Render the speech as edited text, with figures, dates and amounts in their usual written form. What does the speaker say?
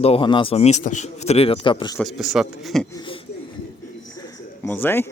Довга назва міста ж, в три рядка прийшлось писати. Музей.